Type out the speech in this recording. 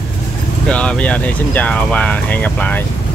Rồi bây giờ thì xin chào và hẹn gặp lại.